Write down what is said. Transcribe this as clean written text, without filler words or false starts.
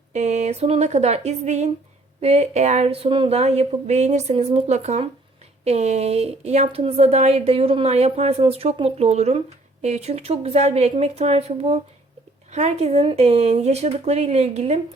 Sonuna kadar izleyin ve eğer sonunda yapıp beğenirseniz mutlaka yaptığınıza dair de yorumlar yaparsanız çok mutlu olurum. Çünkü çok güzel bir ekmek tarifi bu. Herkesin yaşadıkları ile ilgili.